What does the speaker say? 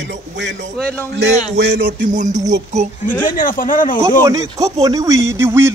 Welo. Welo Le welo timo nduoko. Mgeni anafanana na Odongo. Koponi wiyi diwil.